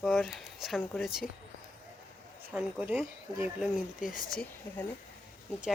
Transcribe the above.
পর স্নান করেছি, স্নান করে যেগুলো মিলতে এসেছি এখানে নিচে।